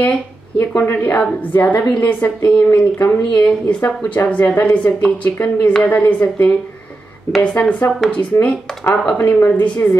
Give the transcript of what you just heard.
ये क्वांटिटी आप ज़्यादा भी ले सकते हैं, मैंने कम ली है। ये सब कुछ आप ज़्यादा ले सकते हैं, चिकन भी ज़्यादा ले सकते हैं, बेसन सब कुछ इसमें आप अपनी मर्ज़ी से।